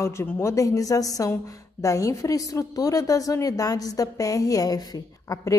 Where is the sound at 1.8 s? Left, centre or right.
Left.